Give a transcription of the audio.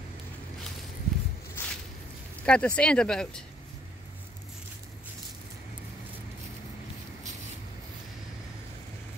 Got the Santa boat.